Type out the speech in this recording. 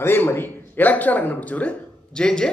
அதே மாதிரி எலக்ட்ரானை கண்டுபிடிச்சவர் ஜே.